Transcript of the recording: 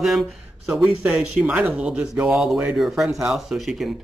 Them. So we say she might as well just go all the way to her friend's house so she can.